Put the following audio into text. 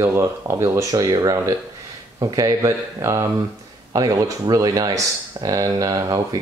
I'll be able to show you around it. Okay, but I think it looks really nice, and I hope you